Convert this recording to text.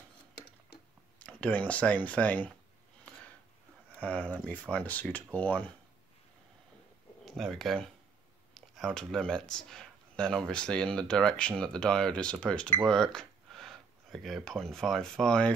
Doing the same thing. Let me find a suitable one. There we go. Out of limits. Then obviously in the direction that the diode is supposed to work, there we go, 0.55.